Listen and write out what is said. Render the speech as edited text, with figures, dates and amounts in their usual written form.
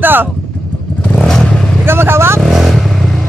Ito. Ikaw maghawak?